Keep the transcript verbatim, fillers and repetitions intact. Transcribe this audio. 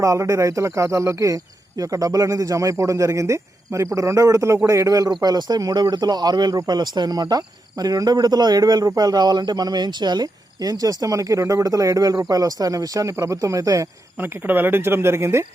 Already రైతుల ఖాతాల్లోకి ఈ యొక్క డబ్బులు అనేది జమ అయిపోవడం జరిగింది. మరి ఇప్పుడు రెండో విడతలో కూడా ఏడు వేల రూపాయలు వస్తాయి, మూడో విడతలో ఆరు వేల రూపాయలు వస్తాయన్నమాట. మరి రెండో విడతలో ఏడు వేల రూపాయలు రావాలంటే మనం ఏం చేయాలి, ఏం చేస్తే మనకి రెండో విడతలో ఏడు వేల రూపాయలు వస్తాయనే విషయాన్ని ప్రభుత్వం అయితే మనకి ఇక్కడ వెల్లడించడం జరిగింది.